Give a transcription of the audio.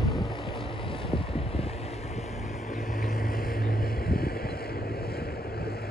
(no speech)